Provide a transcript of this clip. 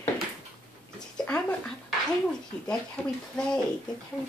I'm a play with you. That's how we play. That's how we